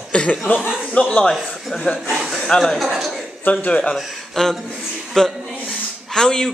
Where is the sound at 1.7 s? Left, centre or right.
Left.